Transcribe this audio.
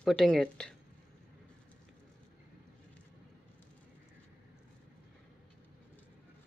Putting it.